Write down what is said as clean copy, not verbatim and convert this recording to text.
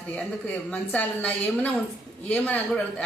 అందుకు మంచాలున్నా ఏమైనా కూడా.